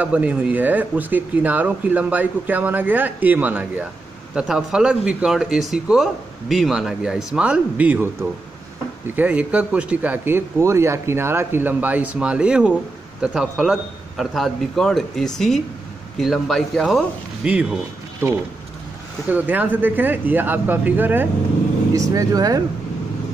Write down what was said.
बनी हुई है उसके किनारों की लंबाई को क्या माना गया, ए माना गया, तथा फलक विकर्ण AC को बी माना गया, स्मॉल बी हो तो। ठीक है, एकक कोष्ठिका के कोर या किनारा की लंबाई स्मॉल ए हो तथा फलक अर्थात विकर्ण AC की लंबाई क्या हो, बी हो तो। ठीक है, तो ध्यान से देखें, यह आपका फिगर है, इसमें जो है।